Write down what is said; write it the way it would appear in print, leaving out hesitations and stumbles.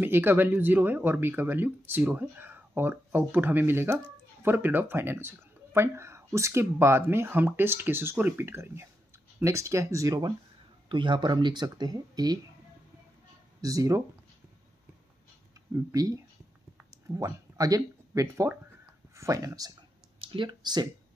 ए का वैल्यू 0 है और बी का वैल्यू 0 है और आउटपुट हमें मिलेगा for period of 5 nanosecond. Fine. उसके बाद में हम टेस्ट केसेस को रिपीट करेंगे। नेक्स्ट क्या है, 0 1, तो यहाँ पर हम लिख सकते हैं A 0 B 1, again wait for 5 nanosecond. Clear? Same.